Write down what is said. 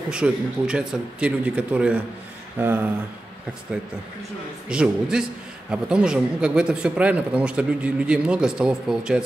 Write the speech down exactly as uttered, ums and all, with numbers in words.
Кушают, ну, получается, те люди, которые, э, как сказать-то, живут здесь, а потом уже, ну, как бы это все правильно, потому что люди, людей много, столов получается.